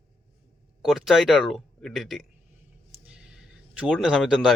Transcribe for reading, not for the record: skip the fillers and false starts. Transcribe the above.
കുറച്ചായിട്ടാണുള്ളൂ ഇട്ടിട്ട്. ചൂടിന്റെ സമയത്ത് എന്താ?